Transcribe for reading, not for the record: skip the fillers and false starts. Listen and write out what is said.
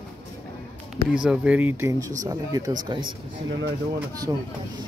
These are very dangerous alligators, guys. No, I don't want to. So.